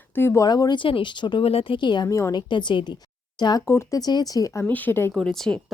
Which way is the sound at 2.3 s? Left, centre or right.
Left.